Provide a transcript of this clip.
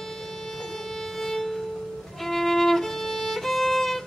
(no speech)